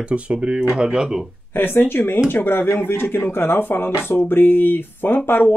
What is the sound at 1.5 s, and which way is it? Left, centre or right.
Speech, left.